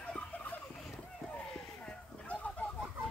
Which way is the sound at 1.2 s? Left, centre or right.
Centre.